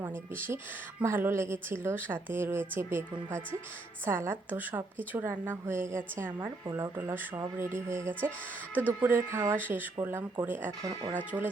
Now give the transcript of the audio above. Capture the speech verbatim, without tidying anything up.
অনেক বেশি ভালো লেগেছিল। সাথে রয়েছে বেগুন ভাজি, সালাদ। তো সব কিছু রান্না হয়ে গেছে আমার, পোলাও টোলাও সব রেডি হয়ে গেছে। তো দুপুরের খাওয়া শেষ করলাম, করে এখন ওরা চলে।